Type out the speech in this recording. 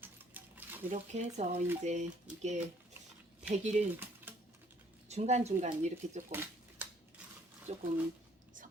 이렇게 해서 이제 이게 100일 중간중간 이렇게 조금 조금.